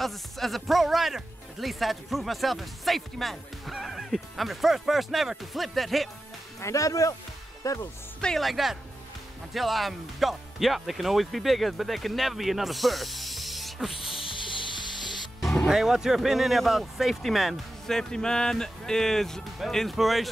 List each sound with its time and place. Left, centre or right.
0.0 s speech: centre
6.6 s speech: left
8.4 s speech: centre
15.4 s speech: centre